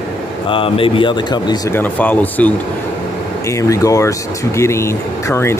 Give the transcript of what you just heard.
Maybe other companies are going to follow suit in regards to getting current.